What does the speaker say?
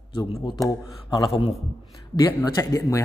dùng ô tô hoặc là phòng ngủ. Điện nó chạy điện 12.